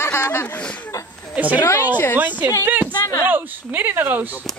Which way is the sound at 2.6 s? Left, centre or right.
Right.